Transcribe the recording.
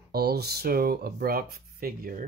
Also a Brock figure.